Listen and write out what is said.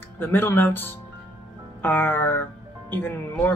The middle notes are even more